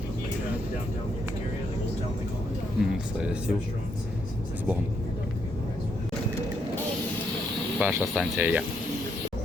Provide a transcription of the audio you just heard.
Like the downtown Munich area, like Old Town they call it. Все, я сів. З Богом. Перша станція є.